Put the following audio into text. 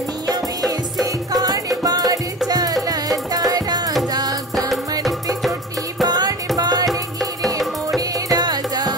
नियमे से कारबार चलता राजा, कमर पे चोटी बार बार गिरे मोरे राजा।